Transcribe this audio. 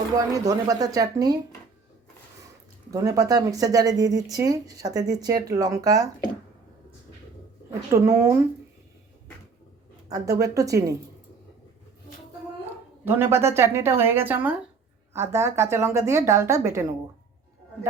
করবো আমি ধনে পাতার চাটনি। ধনে পাতা মিক্সার জারে দিয়ে দিচ্ছি, সাথে দিচ্ছি একটু লঙ্কা, একটু নুন, আর দেবো একটু চিনি। ধনে পাতার চাটনিটা হয়ে গেছে আমার। আদা কাঁচা লঙ্কা দিয়ে ডালটা বেটে নেবো।